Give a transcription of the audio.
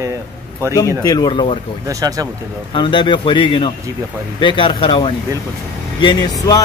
خورېږي نه. کوم تیل ورله ورکوي؟ د شړشمو تیل ورکوي. نو دا به خورېږي نه؟ جی، به خورېږي. به کار ښه رواني. بالکل صحیح. یعنی سواد.